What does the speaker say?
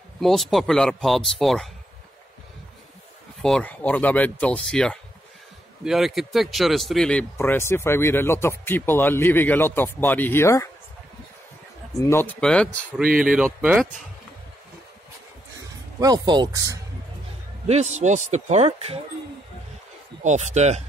Most popular pubs for ornamentals here. The architecture is really impressive. I mean, a lot of people are leaving a lot of money here. Not bad, really not bad. Well, folks, this was the park of the